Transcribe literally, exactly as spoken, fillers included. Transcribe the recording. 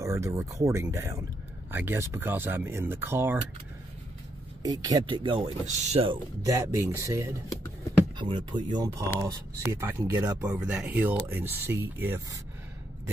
Or the recording down. I guess because I'm in the car, it kept it going. So that being said, I'm gonna put you on pause, see if I can get up over that hill and see if